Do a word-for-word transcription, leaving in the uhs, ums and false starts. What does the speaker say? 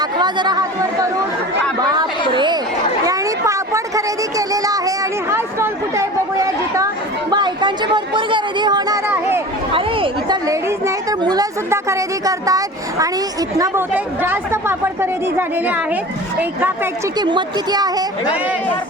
दाखवा जरा हात वर करून. बापरे, यांनी पापड खरेदी केलेला आहे. आणि हा स्टॉल कुठे आहे बघूया, जिथं बायकांची भरपूर गर्दी होणार आहे. अरे, इथं लेडीज नाही तर मुलं सुद्धा खरेदी करतायत आणि इथनं बहुतेक जास्त पापड खरेदी झालेले आहेत. एका पॅकची किंमत किती आहे?